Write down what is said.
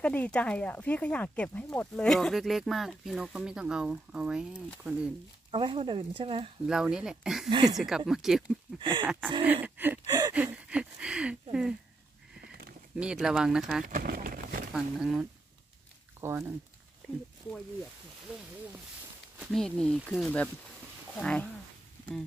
ก็ดีใจอ่ะ พี่ก็อยากเก็บให้หมดเลย ดอกเล็กๆมาก พี่นกก็ไม่ต้องเอา เอาไว้ให้คนอื่น เอาไว้ให้คนอื่นใช่ไหม เรานี่แหละ จะกลับมาเก็บ มีดระวังนะคะ ฝั่งทางนู้นกอหนึ่ง พี่กลัวเหยียบเนี่ยเรื่อง มีดนี่คือแบบ คมมาก